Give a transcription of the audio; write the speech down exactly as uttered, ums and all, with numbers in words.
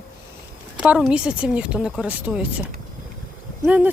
Пару місяців ніхто не користується. Не, не.